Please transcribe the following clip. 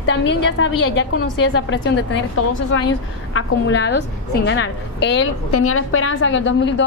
También ya sabía, ya conocía esa presión de tener todos esos años acumulados sin ganar. Él tenía la esperanza en el 2002.